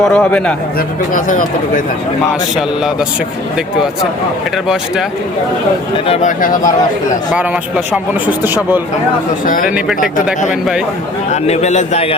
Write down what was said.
বড় হবে না, যতটুকু আছে অতটুকুই থাকবে। মাশাআল্লাহ, দর্শক দেখতে পাচ্ছেন। এটার বয়সটা? এটার বয়স আছে 12 মাস প্লাস। 12 মাস প্লাস, সম্পূর্ণ সুস্থ সবল। এটা নিপেলটা একটু দেখাবেন ভাই। আর নিপেলের জায়গা।